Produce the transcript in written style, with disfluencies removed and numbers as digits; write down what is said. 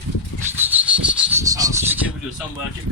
Abi çekebiliyorsan bu erkek.